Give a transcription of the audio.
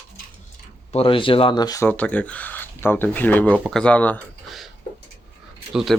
Porozdzielane wszystko tak, jak w tamtym filmie było pokazane. Tutaj.